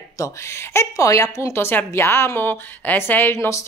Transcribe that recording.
E poi appunto se abbiamo, se il nostro